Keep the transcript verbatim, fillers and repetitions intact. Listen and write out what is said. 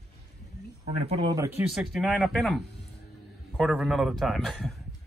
We're gonna put a little bit of Q sixty-nine up in them, quarter of a mil at a time.